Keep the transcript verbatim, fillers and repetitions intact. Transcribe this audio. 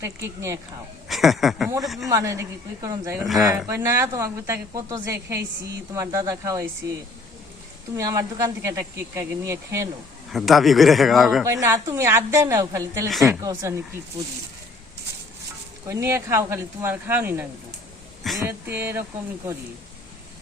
একটা কেক নিয়ে খাও। মুরব্বী মানুষ দেখি কই করন যায় না, কই না তোমাকে তাকে কত যে খেয়েছি, তোমার দাদা খাওয়াইছি, তুমি আমার দোকান থেকে একটা কেক আগে নিয়ে খেয়ে নাও। দাবি করে। কই না তুমি আধ নাও খালি, তাহলে কৌসানি কি করি, কই নিয়ে খাও খালি, তোমার খাওনি না এতে এরকমই করি।